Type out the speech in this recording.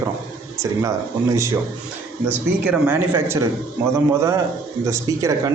சரிங்களா? ஒன்று விஷயம், இந்த ஸ்பீக்கரை மேனுஃபேக்சரர் மொத இந்த ஸ்பீக்கரை.